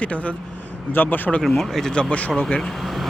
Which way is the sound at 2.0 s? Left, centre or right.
Left.